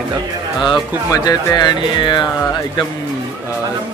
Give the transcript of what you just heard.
खूप मजा येते आणि एकदम.